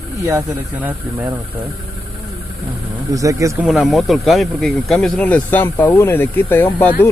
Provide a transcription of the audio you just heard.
Y ya seleccionas primero, ¿sabes? O sea que es como una moto el cambio, porque el cambio si uno le zampa uno y le quita y va duro.